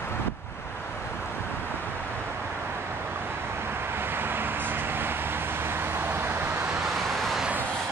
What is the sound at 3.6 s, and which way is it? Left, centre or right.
Vehicle, right.